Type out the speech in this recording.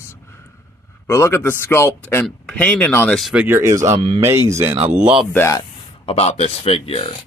But look at the sculpt and painting on this figure is amazing. I love that about this figure.